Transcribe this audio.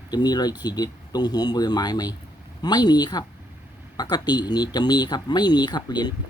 จะมีรอยขีดอยู่ตรงหัวใบไม้ไหมไม่มีครับ ปกตินี่จะมีครับ ไม่มีครับเหรียญ